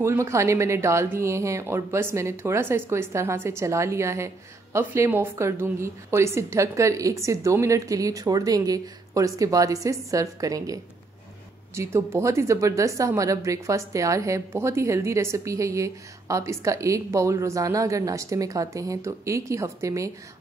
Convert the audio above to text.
फूल मखाने मैंने डाल दिए हैं और बस मैंने थोड़ा सा इसको इस तरह से चला लिया है। अब फ्लेम ऑफ कर दूंगी और इसे ढक कर 1 से 2 मिनट के लिए छोड़ देंगे और उसके बाद इसे सर्व करेंगे। जी तो बहुत ही ज़बरदस्त सा हमारा ब्रेकफास्ट तैयार है। बहुत ही हेल्दी रेसिपी है ये। आप इसका एक बाउल रोज़ाना अगर नाश्ते में खाते हैं तो एक ही हफ्ते में।